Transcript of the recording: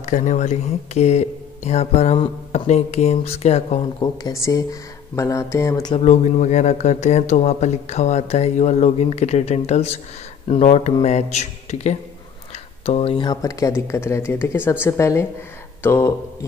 करने वाले हैं कि यहाँ पर हम अपने गेम्स के अकाउंट को कैसे बनाते हैं, मतलब लॉगिन वगैरह करते हैं तो वहाँ पर लिखा हुआ आता है your login credentials not match. ठीक है, तो यहाँ पर क्या दिक्कत रहती है, देखिए सबसे पहले तो।